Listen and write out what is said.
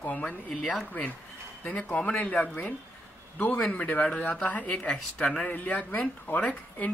Common iliac vein. Then ये common iliac when दो when में डिवाइड हो जाता है, एक external iliac when और एक।